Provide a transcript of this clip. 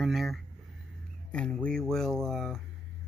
In there, and we will.